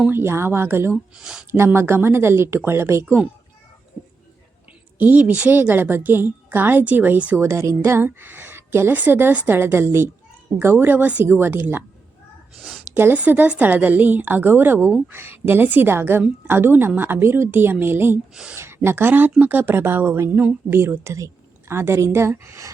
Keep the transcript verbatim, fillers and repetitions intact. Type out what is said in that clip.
ಯಾವಾಗಲೂ ನಮ್ಮ ಗಮನದಲ್ಲಿಟ್ಟುಕೊಳ್ಳಬೇಕು. ಈ ವಿಷಯಗಳ ಬಗ್ಗೆ ಕಾಳಜಿ ವಹಿಸುವುದರಿಂದ ಕೆಲಸದ ಸ್ಥಳದಲ್ಲಿ ಗೌರವ ಸಿಗುವುದಿಲ್ಲ. ಕೆಲಸದ ಸ್ಥಳದಲ್ಲಿ ಅಗೌರವವು ನೆಲೆಸಿದಾಗ ಅದು ನಮ್ಮ ಅಭಿವೃದ್ಧಿಯ ಮೇಲೆ ನಕಾರಾತ್ಮಕ ಪ್ರಭಾವವನ್ನು ಬೀರುತ್ತದೆ. ಆದ್ದರಿಂದ.